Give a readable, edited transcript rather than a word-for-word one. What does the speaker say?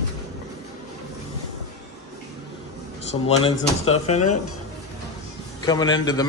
Some linens and stuff in it. Coming into the